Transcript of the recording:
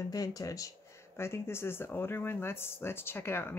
Vintage. But I think this is the older one. Let's check it out. Let